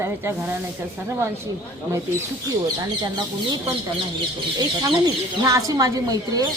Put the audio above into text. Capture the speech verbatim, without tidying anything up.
घराण्याच्या सर्वांशी मैत्री सुखी होत आणि त्यांना कोणी पण त्यांना हे करू शकत नाही. ह्या अशी माझी मैत्री आहे.